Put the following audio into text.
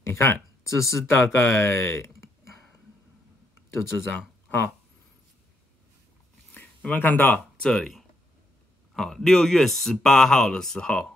你看，这是大概就这张，好，有没有看到这里？好，6月18号的时候。